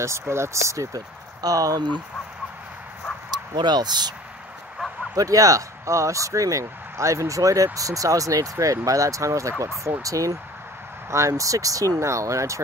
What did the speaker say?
But that's stupid. What else? But yeah, streaming. I've enjoyed it since I was in 8th grade, and by that time I was like, what, 14? I'm 16 now, and I